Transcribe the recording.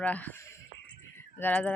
যারা যারা।